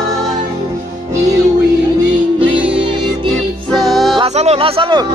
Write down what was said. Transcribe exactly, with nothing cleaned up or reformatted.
La salo, la salo.